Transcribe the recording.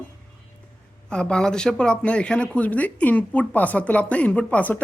বাংলাদেশের পর আপনার এখানে খুঁজবে যে ইনপুট পাসওয়ার্ড, তাহলে আপনার ইনপুট পাসওয়ার্ডটা।